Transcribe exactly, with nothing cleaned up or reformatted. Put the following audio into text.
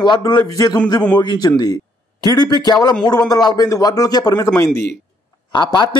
వార్డుల్లో విజయదుందుభి మోగించింది. టీడీపీ కేవలం మూడు వందల నలభై ఎనిమిది వార్డులకే పరిమితమైంది. ఆ పార్టీ.